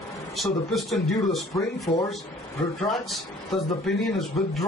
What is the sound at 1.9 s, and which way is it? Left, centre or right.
Speech, centre.